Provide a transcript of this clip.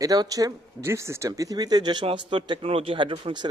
এটা হচ্ছে drip system. পৃথিবীতে যে সমস্ত টেকনোলজি হাইড্রোপনিক্সের।